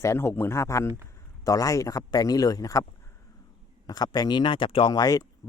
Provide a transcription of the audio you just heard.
865,000 ต่อไร่นะครับ แปลงนี้เลยนะครับ แปลงนี้น่าจับจองไว้